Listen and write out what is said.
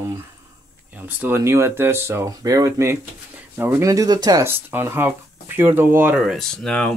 I'm still new at this, so bear with me. Now we're gonna do the test on how pure the water is. Now